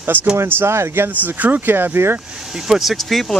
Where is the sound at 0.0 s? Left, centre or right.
Right.